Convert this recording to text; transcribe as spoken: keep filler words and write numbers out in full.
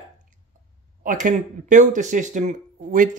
I can build the system with